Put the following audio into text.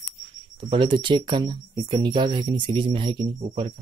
तो पहले तो चेक करना इसका निकाल है कि नहीं, सीरीज में है कि नहीं ऊपर का।